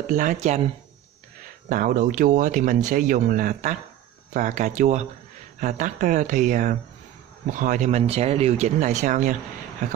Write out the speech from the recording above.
Lá chanh. Tạo độ chua thì mình sẽ dùng là tắc và cà chua. Tắc thì một hồi thì mình sẽ điều chỉnh lại sau nha.